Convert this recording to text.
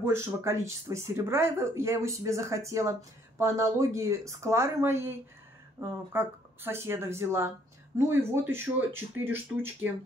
Большего количества серебра я его себе захотела. По аналогии с Кларой моей, как соседа взяла. Ну и вот еще 4 штучки.